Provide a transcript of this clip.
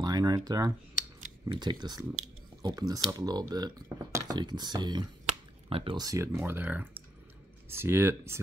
Line right there. Let me take this, open this up a little bit so you can see. Might be able to see it more there. See it? See